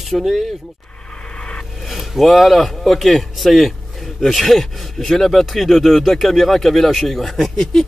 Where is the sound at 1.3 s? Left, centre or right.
Centre.